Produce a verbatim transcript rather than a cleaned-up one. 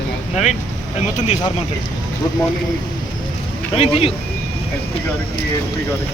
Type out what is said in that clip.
నవీన్, అది మొత్తం తీసి సార్ మాట్లాడు. Good morning. Naveen, తీయు. SP గారికి, ఏఎస్పీ గారికి.